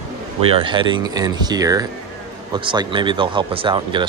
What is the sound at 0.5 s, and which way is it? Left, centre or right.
Speech, centre.